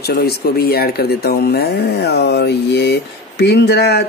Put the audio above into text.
चलो इसको भी ऐड कर देता हूँ मैं। और ये पिन जरा।